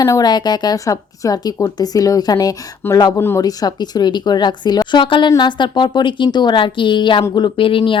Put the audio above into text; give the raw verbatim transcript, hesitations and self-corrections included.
এখানে ওরা একা একা সবকিছু আর কি করতেছিল, এখানে লবণ মরিচ সবকিছু রেডি করে রাখছিল। সকালের নাস্তার পরপরই কিন্তু ওরা আর কি এই আমগুলো পেরে নিয়ে।